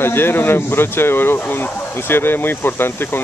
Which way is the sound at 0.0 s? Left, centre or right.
Left.